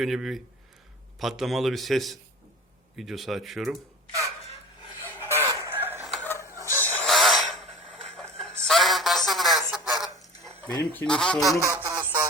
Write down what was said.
Önce bir patlamalı bir ses videosu açıyorum. Sayın basın mensupları. Benimkinin sorunu Toplantımız son.